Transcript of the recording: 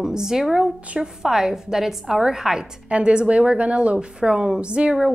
0 to 5, that it's our height. And this way we're gonna loop from 0,